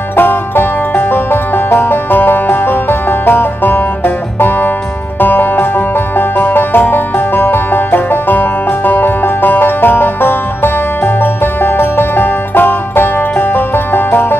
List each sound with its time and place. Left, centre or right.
0.1 s music: left